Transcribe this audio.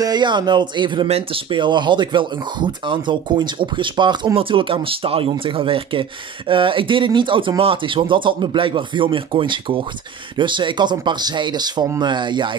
Ja, na dat evenement te spelen had ik wel een goed aantal coins opgespaard om natuurlijk aan mijn stadion te gaan werken. Ik deed het niet automatisch, want dat had me blijkbaar veel meer coins gekocht. Dus ik had een paar zijdes van, ja,